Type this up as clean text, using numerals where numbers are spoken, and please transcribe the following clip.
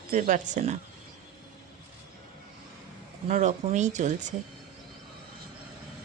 পারছে না, কোনো রকমেই চলছে।